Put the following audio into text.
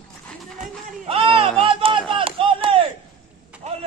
हाँ, बस बस बस, खाली।